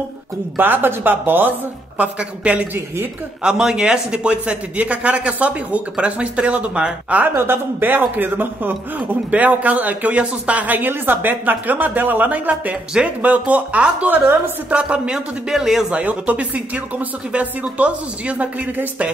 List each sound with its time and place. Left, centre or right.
0.6 s a man's voice: right
2.0 s speech: right
7.3 s a man's voice: right
8.2 s a man's voice: right; by 15.9 s centre
15.9 s speech: right